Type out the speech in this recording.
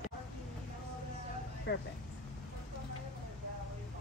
Perfect.